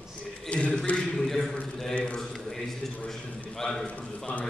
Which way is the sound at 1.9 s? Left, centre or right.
Left.